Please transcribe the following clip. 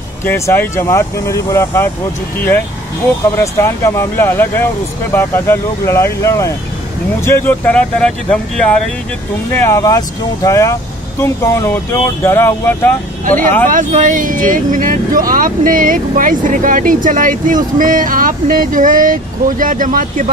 के ईसाई जमात में मेरी मुलाकात हो चुकी है। वो कब्रिस्तान का मामला अलग है और उस पर बाकायदा लोग लड़ाई लड़ रहे हैं। मुझे जो तरह तरह की धमकी आ रही है कि तुमने आवाज़ क्यों उठाया, तुम कौन होते हो, डरा हुआ था। और अली अब्बास भाई, एक मिनट, जो आपने एक वॉइस रिकॉर्डिंग चलाई थी उसमें आपने जो है खोजा जमात के।